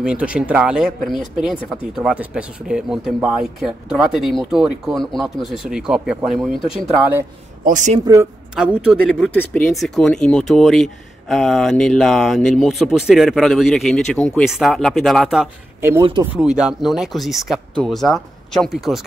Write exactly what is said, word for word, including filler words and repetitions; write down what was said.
Movimento centrale, per mia esperienza, infatti li trovate spesso sulle mountain bike, trovate dei motori con un ottimo sensore di coppia qua nel movimento centrale. Ho sempre avuto delle brutte esperienze con i motori uh, nella, nel mozzo posteriore, però devo dire che invece con questa la pedalata è molto fluida, non è così scattosa, c'è un piccolo scatto.